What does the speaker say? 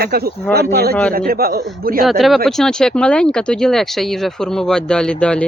Я кажу, вам паладіна, Гарні, гарні. треба бур'ян. Да, треба починати ще як маленька, тоді легше її вже формувати далі, далі.